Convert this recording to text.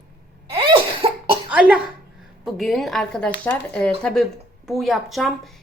Allah! Bugün arkadaşlar tabi bu yapacağım.